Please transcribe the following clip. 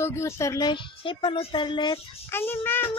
दोघी उतरले, हे पण उतरलेत. आणि.